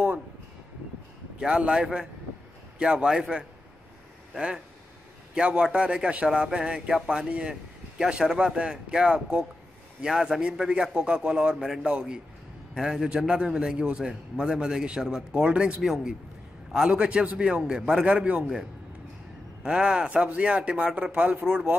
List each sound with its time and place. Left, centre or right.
1.4 s a man's voice: centre
15.8 s a man's voice: centre
19.6 s a man's voice: centre